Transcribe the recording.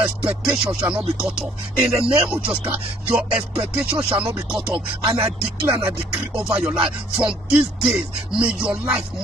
Expectation shall not be cut off. In the name of Jesus Christ, your expectation shall not be cut off. And I declare and I decree over your life, from these days, may your life